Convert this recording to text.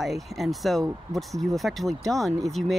And so what you've effectively done is you made